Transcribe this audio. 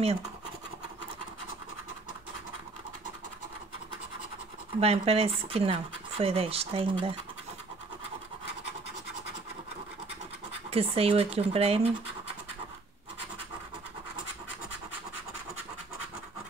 Mil. Bem, parece que não. Foi desta ainda que saiu aqui um prémio.